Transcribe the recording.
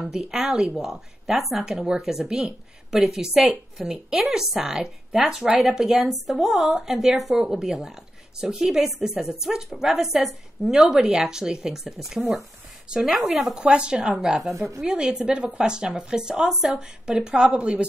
The alley wall. That's not going to work as a beam. But if you say from the inner side, that's right up against the wall, and therefore it will be allowed. So he basically says it's switched, but Rava says nobody actually thinks that this can work. So now we're going to have a question on Rava, but really it's a bit of a question on Rav Chisda also, but it probably was